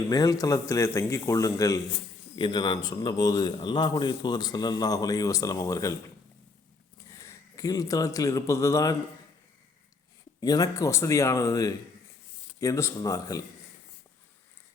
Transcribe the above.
மேல்தளத்திலே தங்கிக் கொள்ளுங்கள் என்று நான் சொன்னபோது அல்லாஹுடைய தூதர் ஸல்லல்லாஹு அலைஹி வஸல்லம் அவர்கள் கீழ்த்தளத்தில் இருப்பதுதான் எனக்கு வசதியானது என்று சொன்னார்கள்.